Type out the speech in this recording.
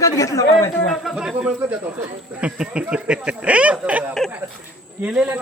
घेतलं बाबा. केलेल्या.